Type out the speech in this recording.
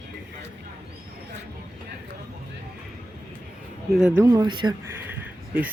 Задумався. І